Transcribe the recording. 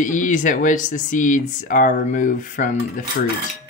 The ease at which the seeds are removed from the fruit.